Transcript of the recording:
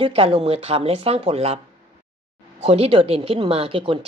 ด้วยการลงมือทำและสร้างผลลัพธ์ คนที่โดดเด่นขึ้นมาคือคน